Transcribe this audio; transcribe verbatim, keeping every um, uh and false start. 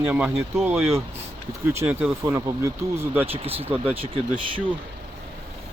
Магнітолою, підключення телефона по Bluetooth, датчики світла, датчики дощу.